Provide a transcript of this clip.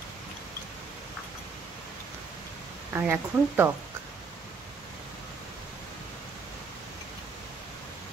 আর এখন টক।